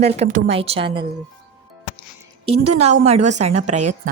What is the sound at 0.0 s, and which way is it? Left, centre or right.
A woman's voice, centre.